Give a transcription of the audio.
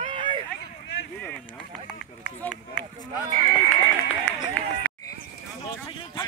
You can do that on your own time. You've got a TV in the bedroom.